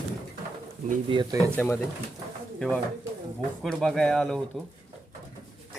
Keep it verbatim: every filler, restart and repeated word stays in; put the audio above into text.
मी बी येतो याच्यामध्ये. हे बघा, बोकड बघायला आलो होतो.